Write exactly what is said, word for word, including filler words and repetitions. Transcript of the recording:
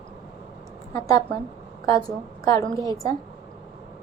आता आपण काजू काढून घ्यायचा.